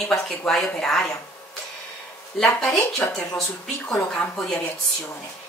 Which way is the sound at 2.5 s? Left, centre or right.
Centre.